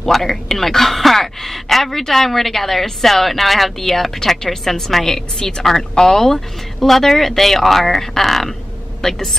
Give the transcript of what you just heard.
Water in my car every time we're together. So now I have the protector since my seats aren't all leather. They are like the